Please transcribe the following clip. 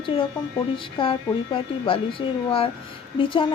যেরকম পরিষ্কার পরিপাটি বালিশের ওয়ার, বিছানা।